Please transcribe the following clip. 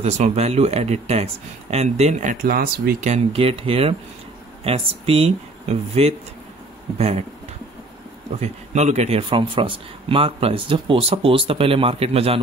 त्यसमा value added tax, and then at last we can get here SP with VAT. Okay, now look at here from first mark price. Suppose तपाईँले मार्केटमा जानु।